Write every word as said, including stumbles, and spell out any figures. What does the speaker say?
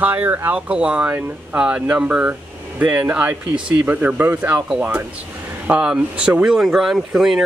Higher alkaline uh, number than I P C, but they're both alkalines. Um, so Wheel and Grime Cleaner.